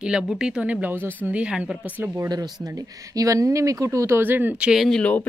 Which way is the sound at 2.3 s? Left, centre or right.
Right.